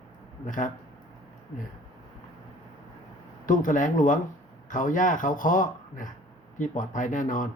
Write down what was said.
นะครับ ทุ่งแสลงหลวง เขาย่าเขาค้อนะที่ปลอดภัยแน่นอน